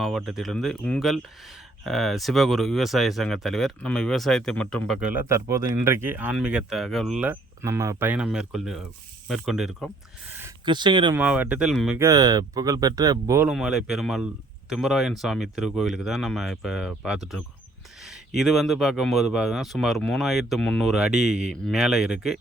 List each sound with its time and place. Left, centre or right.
0.0 s speech: centre
10.3 s speech: centre
11.2 s speech: centre